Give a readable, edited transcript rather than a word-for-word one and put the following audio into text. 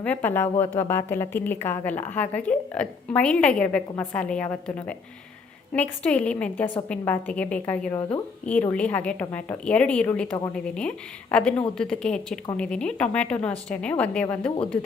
ಪಲಾವು ಅಥವಾ ಬಾತೆಲ್ಲ ತಿನ್ನಲಿಕ್ಕೆ ಆಗಲ್ಲ. ಹಾಗಾಗಿ ಮೈಲ್ಡಾಗಿರಬೇಕು ಮಸಾಲೆ ಯಾವತ್ತೂ. ನೆಕ್ಸ್ಟು ಇಲ್ಲಿ ಮೆಂತ್ಯ ಸೊಪ್ಪಿನ ಬಾತಿಗೆ ಬೇಕಾಗಿರೋದು ಈರುಳ್ಳಿ ಹಾಗೆ ಟೊಮ್ಯಾಟೊ. 2 ಈರುಳ್ಳಿ ತೊಗೊಂಡಿದ್ದೀನಿ, ಅದನ್ನು ಉದ್ದುದಕ್ಕೆ ಹೆಚ್ಚಿಟ್ಕೊಂಡಿದ್ದೀನಿ. ಟೊಮ್ಯಾಟೊನೂ ಅಷ್ಟೇ, ಒಂದೇ ಒಂದು ಉದ್ದು.